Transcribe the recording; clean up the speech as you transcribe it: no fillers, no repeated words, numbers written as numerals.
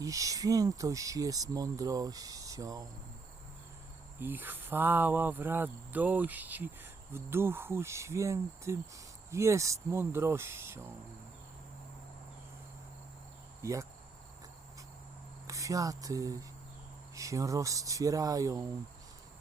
I świętość jest mądrością. I chwała w radości w Duchu Świętym jest mądrością. Jak kwiaty się roztwierają.